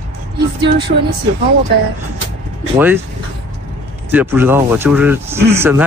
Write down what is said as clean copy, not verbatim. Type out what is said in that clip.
意思就是说你喜欢我呗？我也不知道，我就是现在。